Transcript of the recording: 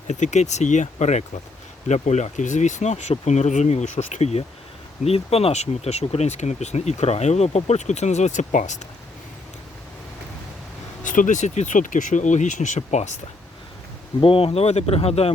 Етикетці є переклад для поляків, звісно, щоб вони розуміли, що ж то є. І по-нашому теж українське написано ікра. І по-польську це називається паста. 110%, що логічніше, паста. Бо давайте пригадаємо.